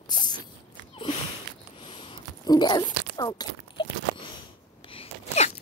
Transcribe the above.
That's okay.